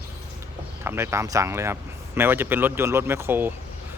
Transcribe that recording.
ทำได้ตามสั่งเลยครับ ไม่ว่าจะเป็นรถยนต์รถแมคโคร